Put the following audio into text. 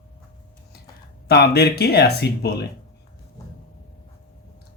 তাদেরকে অ্যাসিড বলে।